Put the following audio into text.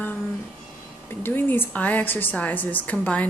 Been doing these eye exercises combined.